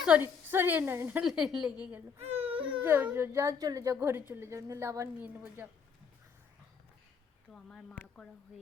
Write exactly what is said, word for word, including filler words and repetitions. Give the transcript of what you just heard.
Sorry sorry, না না, লেগে গেল। যাও যাও, যা, চলে যাও, ঘরে চলে যাও, নাহলে আবার নিয়ে নেবো, যাও। তো আমার মা করা হয়ে।